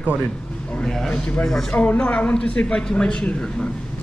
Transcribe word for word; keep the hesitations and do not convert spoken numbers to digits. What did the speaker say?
Recording. Yeah. Thank you very much. Oh no, I want to say bye to my children, man.